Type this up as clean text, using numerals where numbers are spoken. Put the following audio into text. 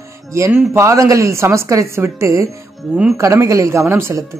என் பாதங்களில் சமஸ்கரித்துவிட்டு உன் கடமைகளில் கவனம் செலுத்து.